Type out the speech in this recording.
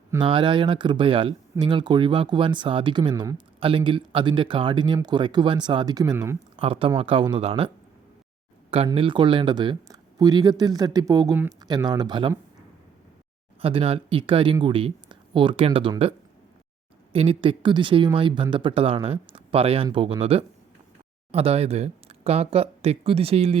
നാരായണ കൃപയാൽ നിങ്ങൾക്കൊഴിവാക്കുവാൻ സാധിക്കുമെന്നും അല്ലെങ്കിൽ അതിന്റെ കാഠിന്യം കുറയ്ക്കുവാൻ സാധിക്കുമെന്നും അർത്ഥമാക്കാവുന്നതാണ്. കണ്ണിൽ കൊള്ളേണ്ടത് പുരികത്തിൽ തട്ടിപ്പോകും എന്നാണ് ഫലം. അതിനാൽ ഇക്കാര്യം കൂടി ഓർക്കേണ്ടതുണ്ട്. ഇനി തെക്കുദിശയുമായി ബന്ധപ്പെട്ടതാണ് പറയാൻ പോകുന്നത്. അതായത് കാക്ക തെക്കുദിശയിൽ.